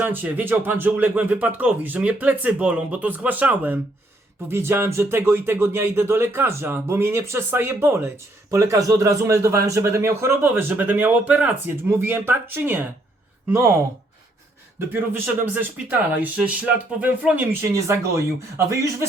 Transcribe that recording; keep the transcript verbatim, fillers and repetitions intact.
Sierżancie, wiedział pan, że uległem wypadkowi, że mnie plecy bolą, bo to zgłaszałem. Powiedziałem, że tego i tego dnia idę do lekarza, bo mnie nie przestaje boleć. Po lekarzu od razu meldowałem, że będę miał chorobowe, że będę miał operację. Mówiłem tak czy nie? No. Dopiero wyszedłem ze szpitala, jeszcze ślad po wenflonie mi się nie zagoił, a wy już.